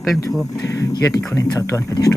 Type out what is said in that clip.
Tue. Hier die Kondensatoren für die